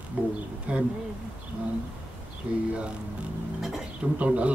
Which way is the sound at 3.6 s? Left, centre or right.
Centre.